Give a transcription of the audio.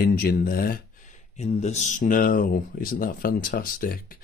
Engine there in the snow. Isn't that fantastic?